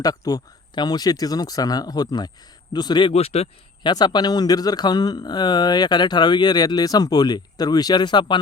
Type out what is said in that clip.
टाकतो, त्यामुळे शेतीचं नुकसान होत नाही. दुसरी एक गोष्ट, ह्या सापाने उंदीर जर खाऊन एखाद्या ठराविक एरियातले संपवले तर विषारी सापांना.